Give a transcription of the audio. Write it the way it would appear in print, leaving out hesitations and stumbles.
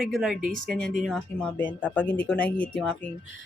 Regular days, ganyan din yung aking mga benta. Pag hindi ko na-hit yung aking